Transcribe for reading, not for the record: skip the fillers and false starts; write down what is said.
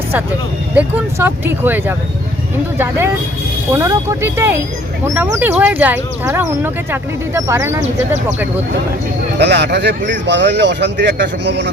সাথে দেখুন সব ঠিক হয়ে যাবে। কিন্তু যাদের 15 কোটিতেই মোটামুটি হয়ে যায়, তারা অন্যকে চাকরি দিতে পারে না, নিজেদের পকেট ভরতে পারে। তাহলে 28-এ পুলিশ বাধা দিলে অশান্তির একটা সম্ভাবনা।